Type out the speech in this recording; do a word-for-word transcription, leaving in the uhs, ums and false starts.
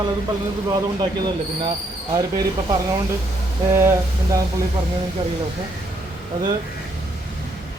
പലതും പലതും വിവാദം ഉണ്ടാക്കിയതല്ലേ. പിന്നെ ആ ഒരു പേര് ഇപ്പം പറഞ്ഞുകൊണ്ട് ഏഹ്, എന്താണ് പുള്ളി പറഞ്ഞതെന്ന് എനിക്കറിയില്ല. പക്ഷെ അത്.